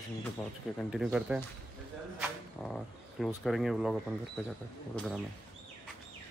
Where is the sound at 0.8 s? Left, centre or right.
Centre.